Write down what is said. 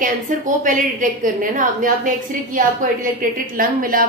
Cancer को पहले detect करना है ना आपने एक्सरे किया, आपको एटेलेक्टेटेड लंग मिला।